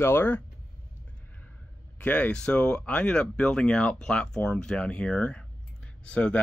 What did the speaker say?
Cellar. Okay, so I ended up building out platforms down here so that